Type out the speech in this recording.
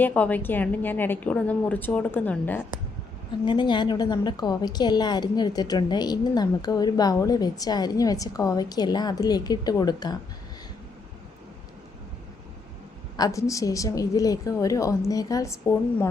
കോവയ്ക്കയാണ് ഞാൻ ഇടയ്ക്കൂടെ ഒന്ന് മുറിച്ച് കൊടുക്കുന്നുണ്ട്. അങ്ങനെ ഞാനിവിടെ നമ്മുടെ കോവയ്ക്കയെല്ലാം അരിഞ്ഞെടുത്തിട്ടുണ്ട്. ഇനി നമുക്ക് ഒരു ബൗൾ വെച്ച് അരിഞ്ഞു വെച്ച കോവയ്ക്കയെല്ലാം അതിലേക്ക് ഇട്ട് കൊടുക്കാം. അതിനുശേഷം ഇതിലേക്ക് ഒരു 1.25 സ്പൂൺ.